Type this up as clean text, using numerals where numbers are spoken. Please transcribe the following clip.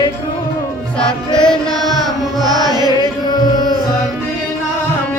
ست نام واہگرو۔ ست نام۔